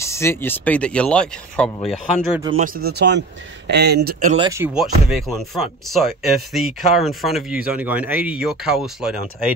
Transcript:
Set your speed that you like, probably 100 most of the time, and it'll actually watch the vehicle in front. So if the car in front of you is only going 80, your car will slow down to 80.